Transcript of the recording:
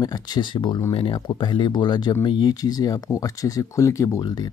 मैं अच्छे से बोलूँ। मैंने आपको पहले ही बोला, जब मैं ये चीज़ें आपको अच्छे से खुल के बोल देता।